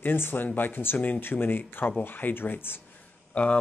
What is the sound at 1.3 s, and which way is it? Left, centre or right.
Speech, left.